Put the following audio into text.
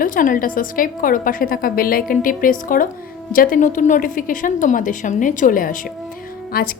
চ্যানেলটা সাবস্ক্রাইব করো, পাশে থাকা বেল আইকনটি প্রেস করো, যাতে নতুন নোটিফিকেশান তোমাদের সামনে চলে আসে। আজকে।